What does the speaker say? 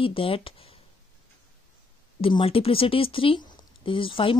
That the multiplicity is 3. This is 5.